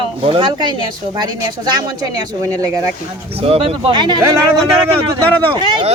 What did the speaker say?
হালকাই নিয়ে আসো, ভারী নিয়ে আসো, যা মন চাই নিয়ে আসো, বোনের লেগে রাখি। দাঁড়া দাও।